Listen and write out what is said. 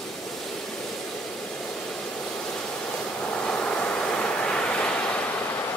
(no speech)